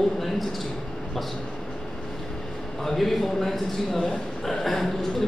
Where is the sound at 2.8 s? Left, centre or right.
Centre.